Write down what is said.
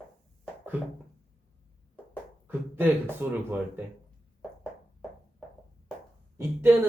극대 극소를 구할 때 이때는.